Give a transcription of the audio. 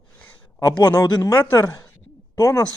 Або на 1 метр тона.